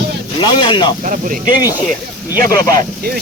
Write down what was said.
99, 2301 रुपये.